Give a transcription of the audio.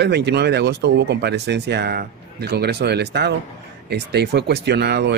El 29 de agosto hubo comparecencia del Congreso del Estado, y fue cuestionado.